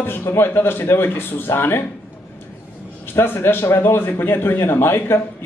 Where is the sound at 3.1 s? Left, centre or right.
Left.